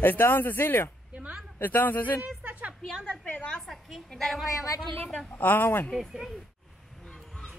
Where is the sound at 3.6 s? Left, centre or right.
Centre.